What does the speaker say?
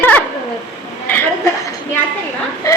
बरं चला, मी असेल ना.